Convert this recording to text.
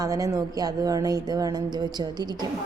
സാധനം നോക്കി അത് വേണം ഇത് വേണം ചോദിച്ചോണ്ടിരിക്കും.